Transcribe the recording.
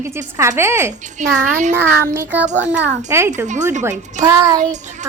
কি চিপস খাবে? না না, আমি খাবো না। এই তো গুড বয়। ভাই।